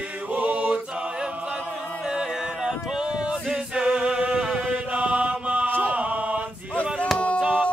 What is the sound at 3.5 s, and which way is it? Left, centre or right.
A capella, right.